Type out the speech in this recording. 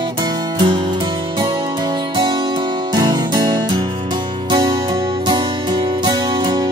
(no speech)